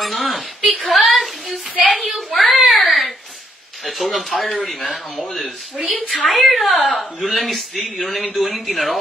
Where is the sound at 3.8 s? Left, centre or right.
Centre.